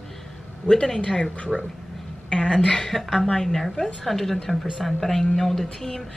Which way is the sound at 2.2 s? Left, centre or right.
Left.